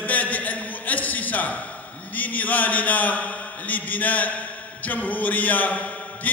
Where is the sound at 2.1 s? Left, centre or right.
Left.